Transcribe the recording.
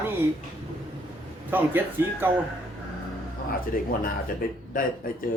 นีช่องเจ็ดสีเก่า เขาอาจจะเด็กงวดหน้าอาจจะไปได้ไปเจอ